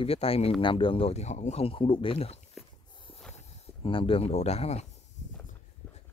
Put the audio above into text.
Viết tay mình làm đường rồi thì họ cũng không đụng đến được. Làm đường đổ đá vào.